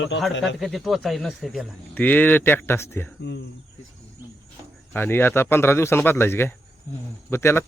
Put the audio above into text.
हाडकात कधी टोचाय नसते त्याला. ते टॅक्ट असते. आणि आता 15 दिवसांनी बदलायची काय? मग त्याला.